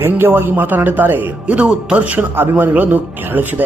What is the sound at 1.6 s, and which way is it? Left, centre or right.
Speech, right.